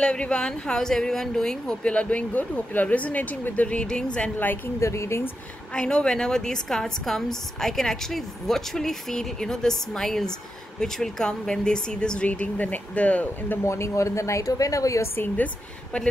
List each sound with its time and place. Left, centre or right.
0.0 s a woman's voice: centre
1.8 s speech: centre
4.7 s speech: left
5.8 s a woman's voice: centre
12.3 s speech: left
13.7 s speech: left
15.1 s speech: left